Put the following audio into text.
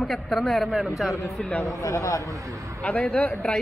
നമുക്ക് എത്ര നേരം വേണം ചാർജ് ഫില്ലാവാൻ? 3.5-4 മണിക്കൂർ. അതായത് ഡ്രൈ.